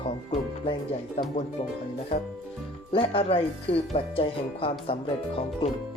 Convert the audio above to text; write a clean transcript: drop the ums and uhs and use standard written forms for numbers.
ของกลุ่มแปลงใหญ่ตำบลโป่งหอยนะครับ และอะไรคือปัจจัยแห่งความสำเร็จของกลุ่ม